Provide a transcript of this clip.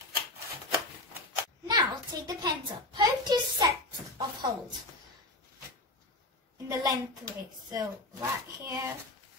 Now take the pencil, poke two sets of holes in the lengthway. So right here.